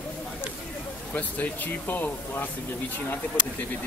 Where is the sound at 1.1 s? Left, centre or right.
Left.